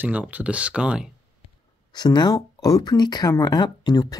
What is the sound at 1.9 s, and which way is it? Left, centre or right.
Speech, left.